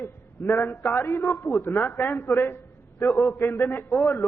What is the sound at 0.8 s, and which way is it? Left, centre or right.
A man's voice, left.